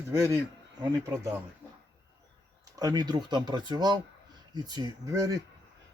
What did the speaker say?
Двері вони продали. А мій друг там працював, і ці двері.